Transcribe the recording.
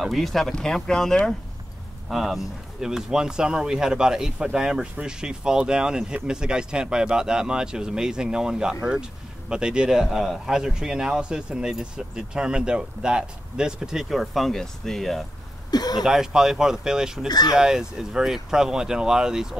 We used to have a campground there. It was one summer we had about an 8-foot diameter spruce tree fall down and miss a guy's tent by about that much. It was amazing, no one got hurt. But they did a hazard tree analysis, and they just determined that this particular fungus, the Dyer's polypore, the Phaeolus schweinitzii, is very prevalent in a lot of these